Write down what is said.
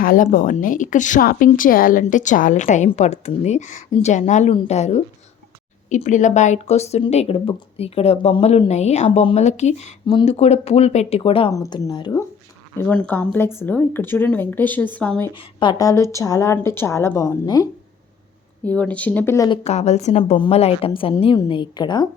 చాలా బాగున్నాయి. ఇక్కడ షాపింగ్ చేయాలంటే చాలా టైం పడుతుంది, జనాలు ఉంటారు. ఇప్పుడు ఇలా బయటకు వస్తుంటే ఇక్కడ బొమ్మలు ఉన్నాయి. ఆ బొమ్మలకి ముందు కూడా పూలు పెట్టి కూడా అమ్ముతున్నారు. ఇదిగోండి కాంప్లెక్స్లో ఇక్కడ చూడండి వెంకటేశ్వర స్వామి పటాలు చాలా అంటే చాలా బాగున్నాయి. ఇదిగోండి చిన్నపిల్లలకి కావాల్సిన బొమ్మల ఐటమ్స్ అన్నీ ఉన్నాయి ఇక్కడ.